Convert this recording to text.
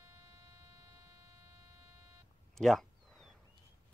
Yeah.